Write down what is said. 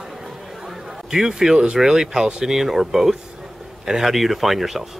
Do you feel Israeli, Palestinian, or both? And how do you define yourself?